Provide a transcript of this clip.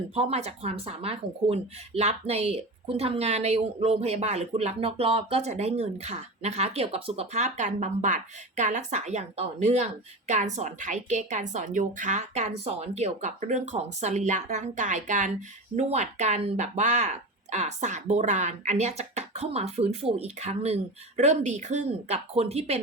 เพราะมาจากความสามารถของคุณ รับในคุณทำงานในโรงพยาบาลหรือคุณรับนอกรอบก็จะได้เงินค่ะนะคะ เกี่ยวกับสุขภาพการบำบัด การรักษาอย่างต่อเนื่อง การสอนไทเก๊กการสอนโยคะ การสอนเกี่ยวกับเรื่องของสรีระร่างกาย การนวดการแบบว่าศาสตร์โบราณ อันเนี้ยจะกลับเข้ามาฟื้นฟูอีกครั้งหนึ่งเริ่มดีขึ้นกับคนที่เป็น